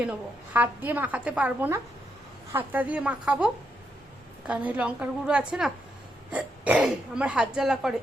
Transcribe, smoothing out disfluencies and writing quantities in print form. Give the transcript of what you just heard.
নেবো, হাত দিয়ে মাখাতে পারবো না, হাতটা দিয়ে মাখাবো, কারণ এই লঙ্কার গুঁড়ো আছে না, আমার হাত জ্বালা করে।